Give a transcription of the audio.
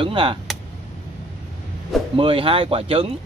Trứng nè, 12 quả trứng.